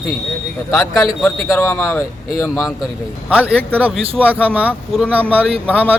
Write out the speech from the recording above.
તો તાત્કાલિક ભરતી કરવામાં આવે એવી અમે માંગ કરી રહી. હાલ એક તરફ વિશ્વ આખામાં કોરોના મહામારી.